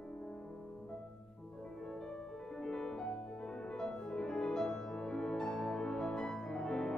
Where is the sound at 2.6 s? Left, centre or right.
Centre.